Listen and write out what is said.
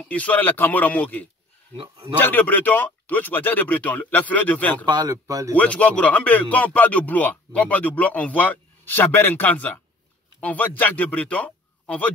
Histoire la Kamora Moke. Non, non. Jack de Breton, tu vois, Jack de Breton, la fureur de vaincre. On parle pas des Ouais, tu vois, quand on parle de Blois, quand on parle de Blois, on voit Chabert Nkanza. On voit Jack de Breton, on voit.